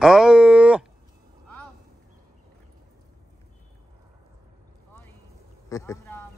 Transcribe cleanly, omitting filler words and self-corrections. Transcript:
आओ।